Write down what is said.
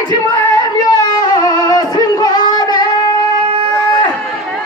Yo sinkoɓe.